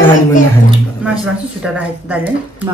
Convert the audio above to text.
मासु मासु छुट्टा राखेको दाइले।